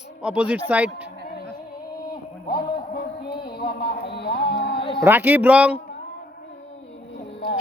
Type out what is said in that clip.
Opposite side. Rakib wrong.